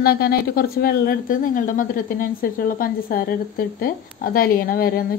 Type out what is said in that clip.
ഉണ്ടാക്കാനായിട്ട് കുറച്ച് വെള്ളം എടുത്ത് നിങ്ങളുടെ മധുരത്തിനനുസരിച്ചുള്ള പഞ്ചസാര എടുത്തിട്ട് അത് അലിയണ വരെ ഒന്ന്